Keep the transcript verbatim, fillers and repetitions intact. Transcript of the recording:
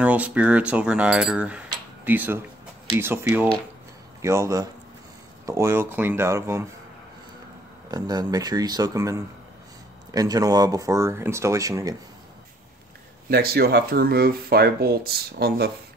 Mineral spirits overnight or diesel, diesel fuel. Get all the, the oil cleaned out of them. And then make sure you soak them in engine oil before installation again. Next, you'll have to remove five bolts on the